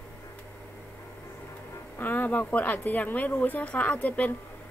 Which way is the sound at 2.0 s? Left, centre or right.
Left.